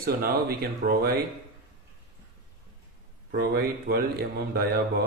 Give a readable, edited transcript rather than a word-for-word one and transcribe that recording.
So now we can provide 12 mm dia bar.